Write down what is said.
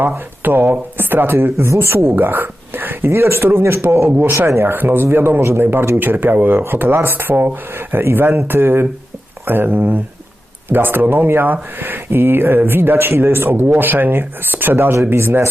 To straty w usługach. I widać to również po ogłoszeniach. No wiadomo, że najbardziej ucierpiało hotelarstwo, eventy, gastronomia i widać, ile jest ogłoszeń sprzedaży biznesu.